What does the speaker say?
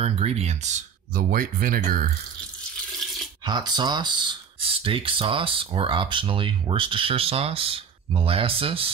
Ingredients: the white vinegar, hot sauce, steak sauce, or optionally Worcestershire sauce, molasses.